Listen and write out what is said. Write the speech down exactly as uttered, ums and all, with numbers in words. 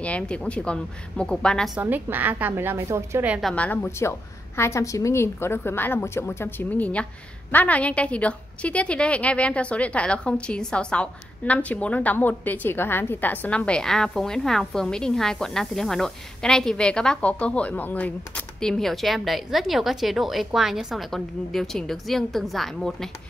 Nhà em thì cũng chỉ còn một cục Panasonic mã a ca mười lăm này thôi. Trước đây em toàn bán là một triệu hai trăm chín mươi nghìn, có được khuyến mãi là một triệu một trăm chín mươi nghìn nhá. Bác nào nhanh tay thì được. Chi tiết thì liên hệ ngay với em theo số điện thoại là không chín sáu sáu năm chín bốn năm tám một, địa chỉ cửa hàng thì tại số năm mươi bảy A, phố Nguyễn Hoàng, phường Mỹ Đình hai, quận Nam Từ Liêm, Hà Nội. Cái này thì về các bác có cơ hội mọi người tìm hiểu cho em đấy, rất nhiều các chế độ equalizer nhé, xong lại còn điều chỉnh được riêng từng giải một này.